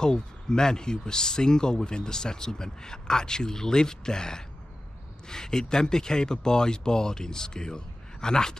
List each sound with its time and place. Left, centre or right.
0.0 s speech: centre